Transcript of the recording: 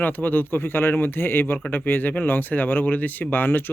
অথবা দুধ কফি কালারের মধ্যে এই বোরকাটা পেয়ে যাবেন। লং সাইজ আবারও বলে দিচ্ছি 52।